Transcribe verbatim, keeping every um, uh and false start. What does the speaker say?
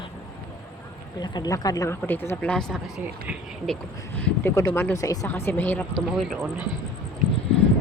Lakad-lakad lang ako dito sa plaza kasi hindi ko hindi ko dumaan doon sa isa kasi mahirap tumawid doon.